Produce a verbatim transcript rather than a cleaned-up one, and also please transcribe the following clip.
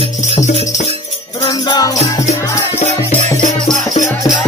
Vrindavan.